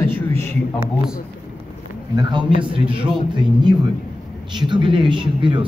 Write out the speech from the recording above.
Ночующий обоз, и на холме средь желтой нивы чету белеющих берез.